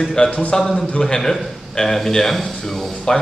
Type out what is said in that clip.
2200 milliamp to